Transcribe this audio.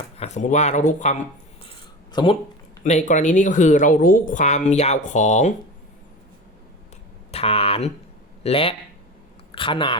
สมมุติว่าเรารู้ความ สมมติในกรณีนี้ก็คือเรารู้ความยาวของ ฐาน และ ขนาด